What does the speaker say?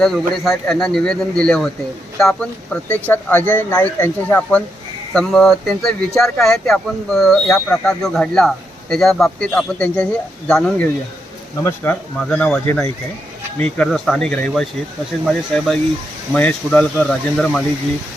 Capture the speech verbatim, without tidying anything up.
उघडे साहेब यांना निवेदन दिले होते. तर आपण प्रत्यक्षात अजय नाईक यांच्याशी आपण सम त्यांचा विचार काय आहे ते आपण अ, या प्रकार जो घडला त्याच्या बाबतीत आपण त्यांच्याशी जाणून घेऊया. नमस्कार, माझं नाव अजय नाईक आहे. मी इकडचा स्थानिक रहिवासी आहे. तसेच माझे सहभागी महेश कुडालकर, राजेंद्र मालीजी.